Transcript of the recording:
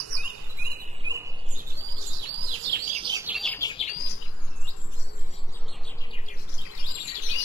(no speech)